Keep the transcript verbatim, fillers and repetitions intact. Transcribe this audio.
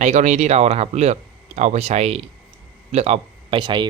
ในกรณีที่เรานะครับเลือกเอาไปใช้ เลือกเอาไปใช้